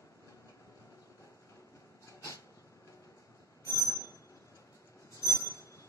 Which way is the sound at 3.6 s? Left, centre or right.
Left.